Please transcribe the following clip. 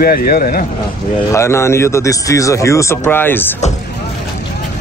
होइन, अनि यो त this is a huge surprise.